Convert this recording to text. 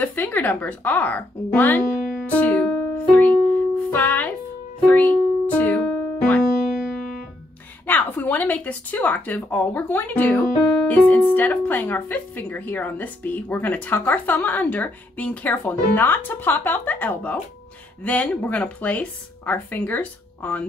The finger numbers are 1, 2, 3, 5, 3, 2, 1. Now, if we want to make this 2 octave, all we're going to do is instead of playing our fifth finger here on this B, we're going to tuck our thumb under, being careful not to pop out the elbow. Then we're going to place our fingers on